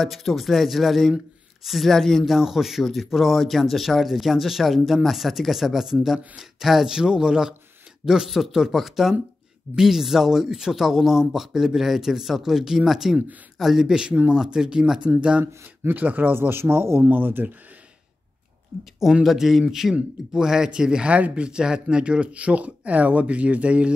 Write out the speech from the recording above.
TikTok izləyicilərim, sizləri yenidən xoş gördük. Bura Gəncə şəhəridir. Gəncə şəhərində Məhsəti qəsəbəsində təcili olaraq 4 sot torpaqda bir zalı, 3 otaq olan bax belə bir həyət evi satılır. Qiyməti 55 min manatdır. Qiymətində mütləq razılaşma olmalıdır. Onu da deyim ki, bu həyət evi hər bir cəhətinə görə çox əla bir yerdə yerləşir.